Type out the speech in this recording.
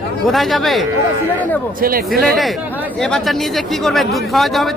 কোথায় যাবে? সিলেটে। এ বাচ্চা নিয়ে যে কি করবেন? দুধ খাওয়াতে হবে।